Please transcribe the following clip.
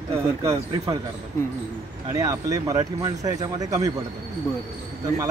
Prefer करतात आणि आपले मराठी माणसं याच्यामध्ये कमी पडतात. तर मला.